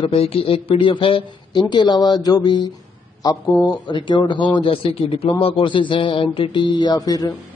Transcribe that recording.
रुपये की एक PDF है। इनके अलावा जो भी आपको रिक्वायर्ड हो, जैसे कि डिप्लोमा कोर्सेज हैं, NTT या फिर।